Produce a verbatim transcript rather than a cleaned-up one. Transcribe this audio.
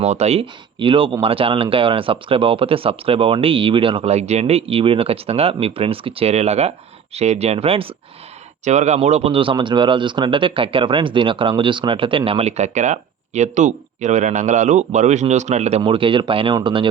అవుతాయి. ఈలోపు మన ఛానల్ ఇంకా ఎవరైనా సబ్స్క్రైబ్ అవ్వకపోతే సబ్స్క్రైబ్ అవ్వండి. ఈ వీడియోను ఒక లైక్ చేయండి. ఈ వీడియోను ఖచ్చితంగా మీ ఫ్రెండ్స్కి చేరేలాగా షేర్ చేయండి ఫ్రెండ్స్. చివరిగా మూడో పుంజుకు సంబంధించిన వివరాలు చూసుకున్నట్లయితే కక్కెర ఫ్రెండ్స్. దీని యొక్క రంగు చూసుకున్నట్లయితే నెమలి కక్కెర, ఎత్తు ఇరవై రెండు అంగళాలు, బరువు విషయం చూసుకున్నట్లయితే మూడు కేజీల పైనే ఉంటుందని.